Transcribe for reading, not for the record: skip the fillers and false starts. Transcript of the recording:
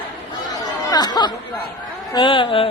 เออ